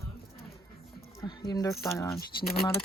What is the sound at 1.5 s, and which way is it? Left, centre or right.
Speech, centre.